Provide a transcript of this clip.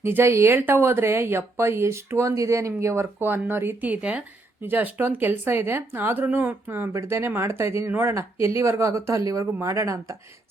ನಿಜ ಹೇಳ್ತಾ ಹೋದರೆ ಯಪ್ಪ ಎಷ್ಟೊಂದಿದೆ ನಿಮಗೆ ವರ್ಕು ಅನ್ನೋ ರೀತಿ ಇದೆ. ನಿಜ ಅಷ್ಟೊಂದು ಕೆಲಸ ಇದೆ. ಆದ್ರೂ ಬಿಡ್ದೇನೆ ಮಾಡ್ತಾಯಿದ್ದೀನಿ. ನೋಡೋಣ ಎಲ್ಲಿವರೆಗೂ ಆಗುತ್ತೋ ಅಲ್ಲಿವರೆಗೂ ಮಾಡೋಣ ಅಂತ.